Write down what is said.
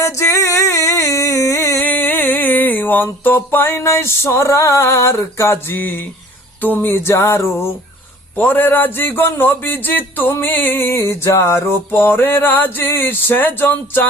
জি অন্ত পাই নাই সরার কাজী, তুমি যারো পরে রাজি গো নবীজি, তুমি যারো পরে রাজি সেজন।